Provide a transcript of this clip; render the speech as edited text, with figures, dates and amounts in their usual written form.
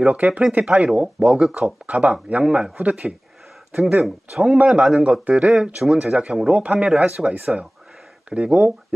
이렇게 프린티파이로 머그컵, 가방, 양말, 후드티 등등 정말 많은 것들을 주문 제작형으로 판매를 할 수가 있어요. 그리고